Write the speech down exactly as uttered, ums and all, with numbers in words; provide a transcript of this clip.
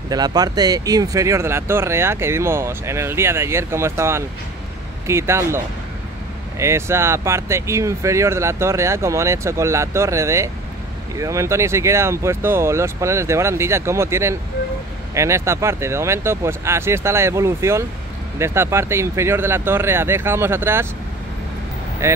De la parte inferior de la Torre A, que vimos en el día de ayer cómo estaban quitando esa parte inferior de la Torre A, como han hecho con la Torre D. Y de momento ni siquiera han puesto los paneles de barandilla como tienen en esta parte. De momento, pues así está la evolución de esta parte inferior de la Torre A. Dejamos atrás.